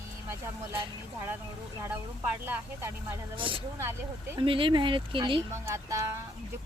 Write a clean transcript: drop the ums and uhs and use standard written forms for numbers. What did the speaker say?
माझ्या मुलांनी झाडावरून पाडलं आहेत आणि माझ्याजवळ घेऊन आले होते. आम्ही लई मेहनत केली. आणि मग आता म्हणजे.